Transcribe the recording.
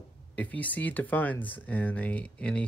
If you see defines in any